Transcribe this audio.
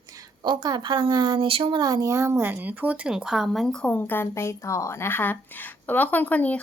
โอกาสพลังงานในช่วงเวลานี้เหมือนพูดถึงความมั่นคงการไปต่อนะคะแต่ว่าคนคนนี้